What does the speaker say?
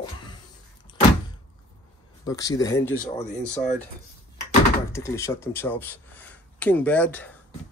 Look, see the hinges on the inside practically shut themselves. King bed.